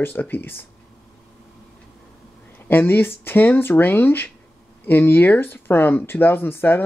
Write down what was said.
a piece. And these tins range in years from 2007